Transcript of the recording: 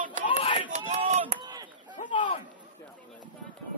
Come on!